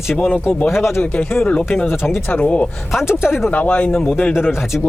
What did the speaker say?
집어넣고 뭐 해가지고 이렇게 효율을 높이면서 전기차로 반쪽짜리로 나와 있는 모델들을 가지고.